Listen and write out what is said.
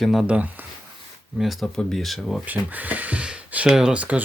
Надо места побільше. В общем, ще розкажу.